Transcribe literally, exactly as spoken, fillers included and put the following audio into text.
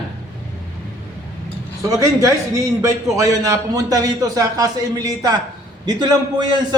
So again guys, ini-invite ko kayo na pumunta rito sa Casa Emilita. Dito lang po yan sa